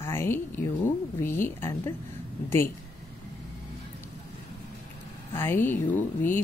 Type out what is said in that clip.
I, you, we and they. I, you, we,